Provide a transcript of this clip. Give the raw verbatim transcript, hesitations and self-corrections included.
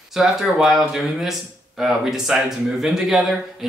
So after a while of doing this, uh, we decided to move in together and